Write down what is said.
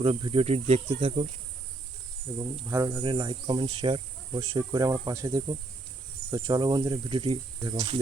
পুরো ভিডিওটি দেখতে থাকো এবং ভালো লাগলে like, comment, share অবশ্যই করে আমার পাশে থেকো। তো চলো বন্ধুরা, ভিডিওটি দেখো।